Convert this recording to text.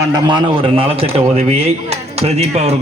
பிரம்மாண்டமான ஒரு நலத்திட்ட உதவியை பிரதீப் அவர்கள்.